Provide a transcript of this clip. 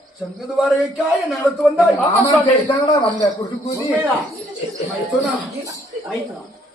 சங்குதுவாரகைக்காய் என்ன அழைத்து வந்தாய். ஆமா, கேட்டாங்கடா வந்த குருட்டு கூதி. மைத்துனா. மைத்துனா.